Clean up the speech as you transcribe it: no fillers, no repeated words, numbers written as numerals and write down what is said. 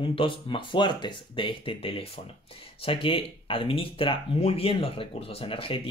Puntos más fuertes de este teléfono, ya que administra muy bien los recursos energéticos.